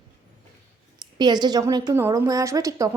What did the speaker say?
পেঁয়াজটা যখন একটু নরম হয়ে আসবে ঠিক তখন।